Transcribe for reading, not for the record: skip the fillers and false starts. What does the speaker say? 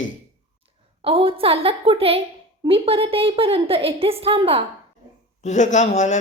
अहो, चाललात कुठे? मी परत येईपर्यंत येथेच थांबा. तुझं काम व्हायला.